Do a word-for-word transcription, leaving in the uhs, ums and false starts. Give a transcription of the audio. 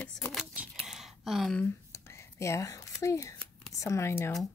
So much. Um, yeah, hopefully someone I know.